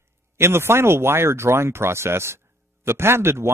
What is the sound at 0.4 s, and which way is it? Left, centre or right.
Speech, right.